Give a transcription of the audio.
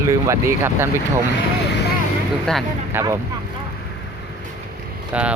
ลืมหวัดดีครับท่านผู้ชม ทุกท่านครับผม ก็